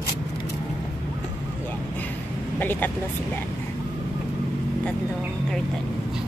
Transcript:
Yan. Bali tatlo sila. Tatlong turtle.